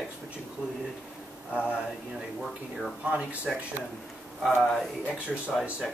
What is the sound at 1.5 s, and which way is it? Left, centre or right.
Speech, left.